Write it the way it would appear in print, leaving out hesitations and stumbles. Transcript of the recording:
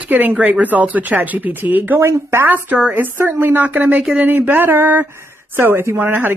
Getting great results with ChatGPT, going faster is certainly not going to make it any better. So if you want to know how to